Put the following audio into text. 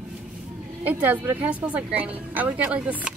It does, but it kind of smells like granny. I would get like this.